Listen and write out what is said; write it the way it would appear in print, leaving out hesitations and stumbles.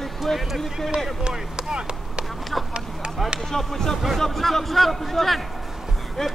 Quick, communicate it. Boys, come on. All right, push up, push up, push up, push up, push up, push up. Hey,